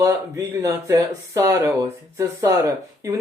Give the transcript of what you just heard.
Вільна, це Сара ось, це Сара. І вони